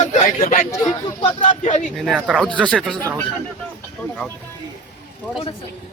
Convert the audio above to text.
त्यांची चूक पदरात घ्यावी. नाही नाही, आता राहू दे, जसं आहे तसंच राहू दे, राहू दे.